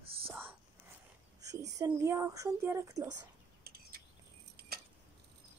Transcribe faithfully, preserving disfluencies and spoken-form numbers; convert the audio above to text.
So, schießen wir auch schon direkt los.